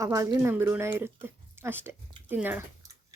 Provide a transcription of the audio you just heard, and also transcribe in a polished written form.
ಆವಾಗಲೇ ನಮ್ಮ ಋಣ ಇರುತ್ತೆ ಅಷ್ಟೆ. ತಿನ್ನೋಣ.